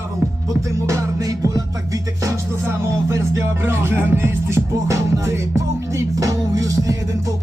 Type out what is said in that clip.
Potem ogarnę i po latach Witek wciąż to samo, wers biała broń. Dla mnie jesteś pochą, ty połknij pół, już nie jeden.